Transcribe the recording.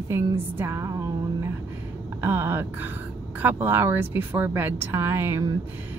Things down a couple hours before bedtime.